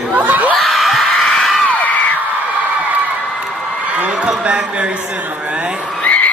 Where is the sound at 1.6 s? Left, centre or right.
Left.